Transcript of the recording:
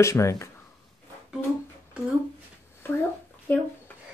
Fish make? Bloop, bloop, bloop, bloop.